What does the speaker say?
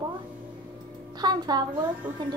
Time traveler who can do